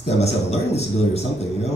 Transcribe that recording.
I must have a learning disability or something, you know?